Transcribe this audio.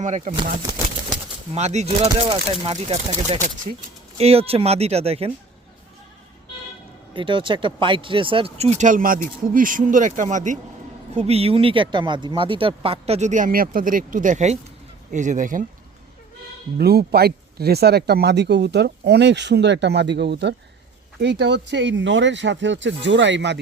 আমার একটা মাদি জোড়া দেওয়া আছে, আমি মাদিটা আপনাকে দেখাচ্ছি। এই হচ্ছে মাদিটা দেখেন, এটা হচ্ছে একটা পাইট রেসার চুইঠাল মাদি, খুবই সুন্দর একটা মাদি, খুবই ইউনিক একটা মাদি। মাদিটার পাকটা যদি আমি আপনাদের একটু দেখাই, এই যে দেখেন blue pint racer একটা মাদি কবুতর, অনেক সুন্দর একটা মাদি কবুতর। এইটা হচ্ছে এই নরের সাথে হচ্ছে জোড়া এই মাদি।